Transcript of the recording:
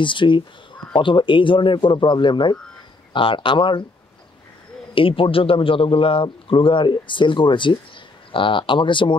History অথবা এই ধরনের কোনো প্রবলেম নাই। আর আমার এই পর্যন্ত আমি যতগুলা ক্লুগার সেল করেছি, আমার কাছে মনে